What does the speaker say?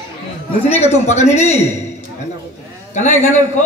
Nang sini kathum pakan hini. Kanei kanei khou.